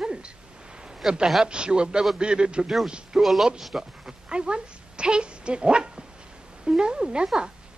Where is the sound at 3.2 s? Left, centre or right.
Centre.